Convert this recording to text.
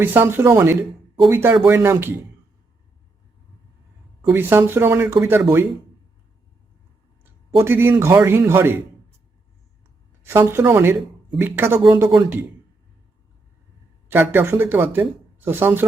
কবি শামসুর রহমানের কবিতার বইয়ের নাম কি? কবি শামসুর রহমানের কবিতার বই প্রতিদিন ঘরহীন ঘরে। শামসুর রহমানের বিখ্যাত গ্রন্থ কোনটি? চারটি অপশন দেখতে পাচ্ছেন। তো শামসুর